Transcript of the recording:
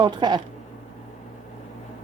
Otkha.